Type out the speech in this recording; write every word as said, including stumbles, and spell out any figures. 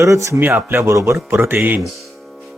तरच मी आपल्याबरोबर परत येईन.